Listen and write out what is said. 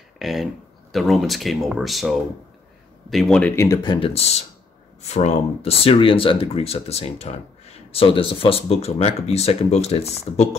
And the Romans came over, so they wanted independence from the Syrians and the Greeks at the same time. So there's the first book of Maccabees, second book, there's the book